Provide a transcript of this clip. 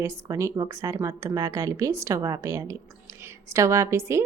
వేసుకొని ఒకసారి మొత్తం బాగా కలిపి స్టవ్ ఆపేయాలి. స్టవ్ ఆపేసి.